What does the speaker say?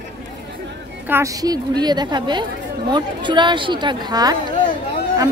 কাশী ঘুরিয়ে দেখাবে, মোট 84টা ঘাট।